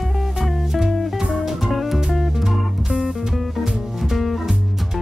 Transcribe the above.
(no speech)